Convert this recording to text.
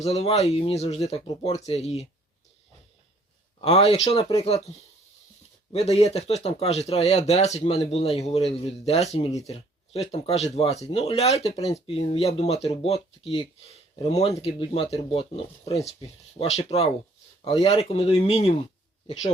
Заливаю, і мені завжди так пропорція. А якщо, наприклад, ви даєте, хтось там каже, треба, я 10, в мене було, навіть говорили люди, 10 мл, хтось там каже 20. Ну, ляйте, в принципі, я буду мати роботу, такі як ремонтники будуть мати роботу. Ну, в принципі, ваше право. Але я рекомендую мінімум, якщо